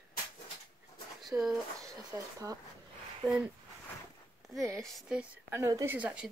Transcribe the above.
So that's the first part. Then this, I know this is actually